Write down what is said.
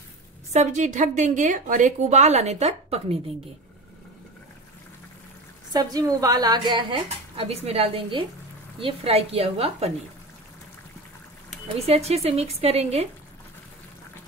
सब्जी ढक देंगे और एक उबाल आने तक पकने देंगे। सब्जी में उबाल आ गया है। अब इसमें डाल देंगे ये फ्राई किया हुआ पनीर। अब इसे अच्छे से मिक्स करेंगे।